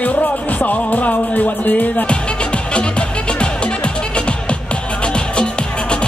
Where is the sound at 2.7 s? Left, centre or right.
Left.